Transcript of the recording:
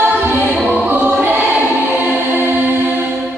Niebo goreje.